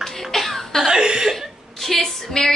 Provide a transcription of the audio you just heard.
Kiss, marry.